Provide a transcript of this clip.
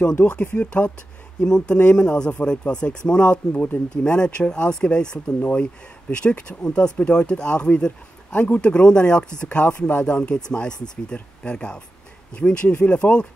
Durchgeführt hat im Unternehmen. Also vor etwa 6 Monaten wurden die Manager ausgewechselt und neu bestückt. Und das bedeutet auch wieder ein guter Grund, eine Aktie zu kaufen, weil dann geht's meistens wieder bergauf. Ich wünsche Ihnen viel Erfolg.